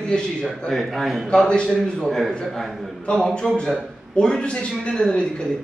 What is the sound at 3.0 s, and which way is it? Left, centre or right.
A man's voice, centre.